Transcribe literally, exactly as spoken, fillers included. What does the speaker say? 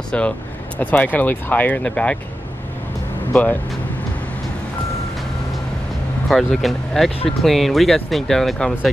So that's why it kind of looks higher in the back. But car's looking extra clean. What do you guys think down in the comment section?